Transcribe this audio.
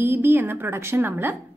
B എന്ന production നമ്മൾ